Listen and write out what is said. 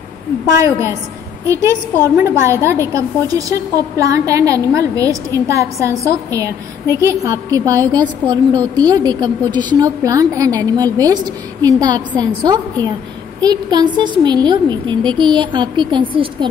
Biogas. It is formed by the decomposition of plant and animal waste in the absence of air. देखिए आपकी biogas formed होती है decomposition of plant and animal waste in the absence of air. It consist mainly of methane. देखिए ये आपकी consist.